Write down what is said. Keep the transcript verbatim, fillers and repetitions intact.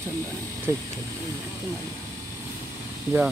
ठीक ठीक। जा।